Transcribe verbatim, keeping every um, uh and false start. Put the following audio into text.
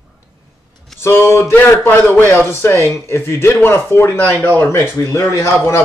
So, Derek, by the way, I was just saying, if you did want a forty-nine dollar mix, we literally have one up.